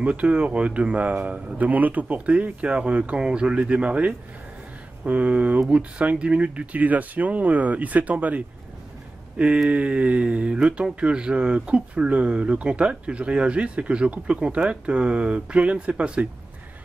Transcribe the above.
Moteur de mon autoportée, car quand je l'ai démarré, au bout de 5-10 minutes d'utilisation, il s'est emballé. Et le temps que je coupe le contact, je réagis, c'est que je coupe le contact, plus rien ne s'est passé.